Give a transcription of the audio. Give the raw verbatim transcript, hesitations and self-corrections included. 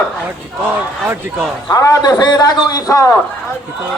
আরজিকর, আরজিকর। সারা দেশের আগুন।